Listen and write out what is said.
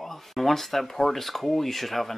And once that part is cool, you should have a